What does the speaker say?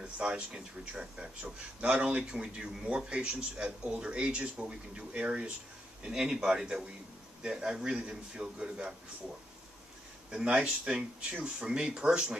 The thigh skin to retract back. So not only can we do more patients at older ages, but we can do areas in anybody that I really didn't feel good about before. The nice thing too, for me personally,